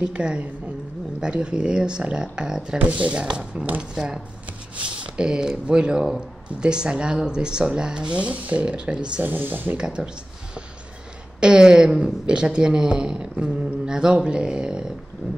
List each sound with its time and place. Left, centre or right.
0.0 s speech: centre
9.2 s speech: right
9.8 s speech: centre
11.3 s speech: centre